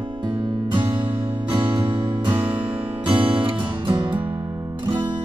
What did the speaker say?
(no speech)